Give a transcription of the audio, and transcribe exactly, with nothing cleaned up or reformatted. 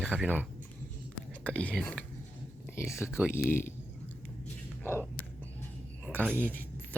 นะครับพี่น้อง เก้าอี้ นี่คือเก้าอี้ เก้าอี้ที่